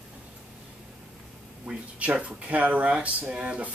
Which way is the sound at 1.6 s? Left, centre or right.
Right.